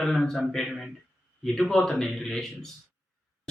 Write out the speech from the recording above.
చంపేయడం ఏంటి? ఎటు పోతున్నాయి రిలేషన్స్?